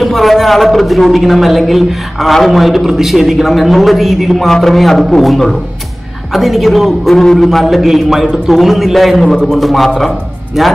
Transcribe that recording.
പറഞ്ഞ ആളെ പ്രതിരോധിക്കണം അല്ലെങ്കിൽ ആളുമായിട്ട് പ്രതിഷേധിക്കണം എന്നുള്ള രീതിയിൽ മാത്രമേ അത് പോകുന്നുള്ളൂ. അതെനിക്കൊരു ഒരു നല്ല ഗെയിമായിട്ട് തോന്നുന്നില്ല എന്നുള്ളത് കൊണ്ട് മാത്രം ഞാൻ.